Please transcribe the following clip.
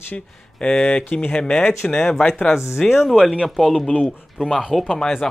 Que me remete, né? Vai trazendo a linha Polo Blue para uma roupa mais.